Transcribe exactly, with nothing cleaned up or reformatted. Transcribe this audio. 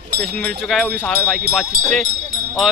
Patient मिल चुका है, वो भी सागर भाई की बातचीत से। और।